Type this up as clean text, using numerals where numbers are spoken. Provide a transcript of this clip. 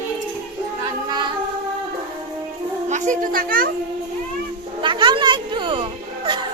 রান্না। মাসি একটু তাকাও, তাকাও না একটু।